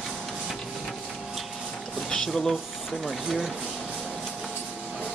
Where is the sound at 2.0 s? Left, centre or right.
Centre.